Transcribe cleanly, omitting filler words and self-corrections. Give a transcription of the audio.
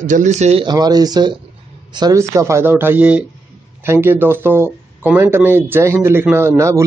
जल्दी से हमारे इस सर्विस का फ़ायदा उठाइए। Thank you दोस्तों। कमेंट में जय हिंद लिखना ना भूलें।